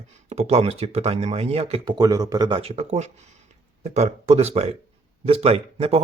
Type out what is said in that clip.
По плавності питань немає ніяких, по кольору передачі також. Тепер по дисплею. Дисплей непоганий.